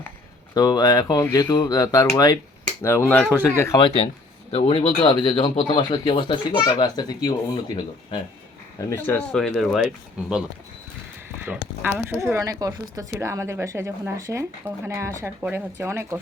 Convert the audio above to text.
তো এখন যেহেতু তার ওয়াইফ ওনার শ্বশুরকে খাওয়াইতেন, তো উনি বলতে পারবে যে যখন প্রথম আসলে কী অবস্থা ছিল, তবে আস্তে আস্তে কী উন্নতি হলো। হ্যাঁ, মিস্টার সোহেলের ওয়াইফ, বলো। তো আমার শ্বশুর অনেক অসুস্থ ছিল। আমাদের বাসায় যখন আসে, ওখানে আসার পরে হচ্ছে অনেক।